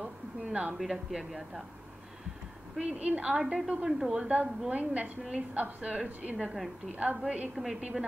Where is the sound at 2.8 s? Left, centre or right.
Right; by 4.3 s centre.